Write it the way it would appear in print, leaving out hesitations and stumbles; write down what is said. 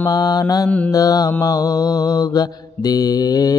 ఆనందమౌగ.